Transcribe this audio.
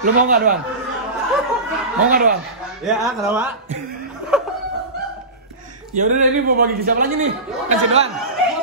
Lu mau nggak doang? Mau nggak doang? Ya, kenapa? Ya udah deh, ini mau bagi ke siapa lagi nih? Kasih doang.